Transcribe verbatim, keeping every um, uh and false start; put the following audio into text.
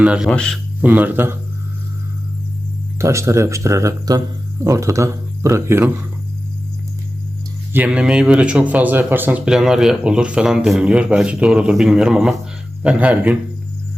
Var. Bunları da taşlara yapıştıraraktan ortada bırakıyorum. Yemlemeyi böyle çok fazla yaparsanız planarya olur falan deniliyor. Belki doğrudur bilmiyorum ama ben her gün.